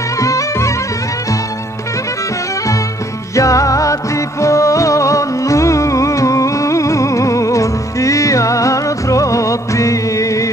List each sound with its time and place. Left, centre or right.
0.2 s music: left
3.3 s music: left